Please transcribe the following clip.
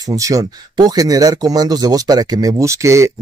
Función. Puedo generar comandos de voz para que me busque.